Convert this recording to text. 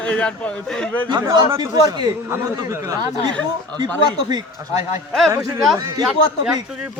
পিপু আর কে? পিপু, পিপু আর তৌফিক। আয় আয়। পিপু আর তৌফিক।